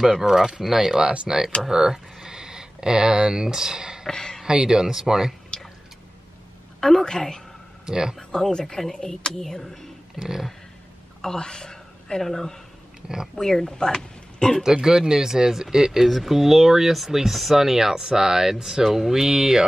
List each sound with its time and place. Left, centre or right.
0.2 s speech: centre
1.0 s speech: right
4.1 s speech: centre
4.5 s speech: centre
5.5 s a sound: centre
6.8 s speech: centre
7.8 s speech: centre
8.2 s speech: centre
10.1 s a sound: centre
11.1 s a woman's voice: centre
14.6 s speech: centre